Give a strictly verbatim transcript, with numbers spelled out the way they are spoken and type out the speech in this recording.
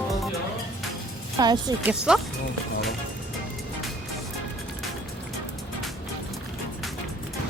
알 수 있겠어? 어, 알아.